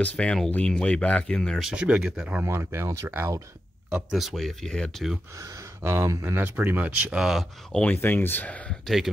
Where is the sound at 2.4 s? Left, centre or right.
Right.